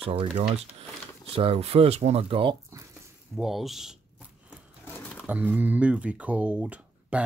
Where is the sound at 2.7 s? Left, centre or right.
Right.